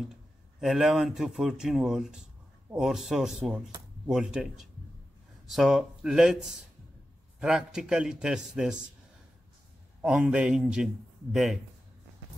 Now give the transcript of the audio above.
11 to 14 volts or source voltage. So let's practically test this on the engine bay.